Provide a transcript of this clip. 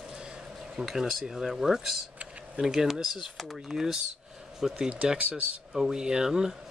You can kind of see how that works. And again, this is for use with the Dexis OEM.